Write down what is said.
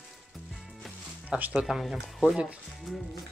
А что там в нем входит?